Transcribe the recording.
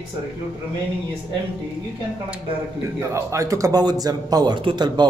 Circuit remaining is empty, you can connect directly here. I talk about the power, total power.